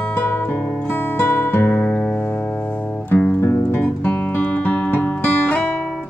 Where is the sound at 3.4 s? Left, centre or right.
Left.